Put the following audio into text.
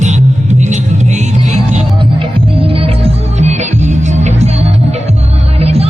দিনাজপুরের লিচু।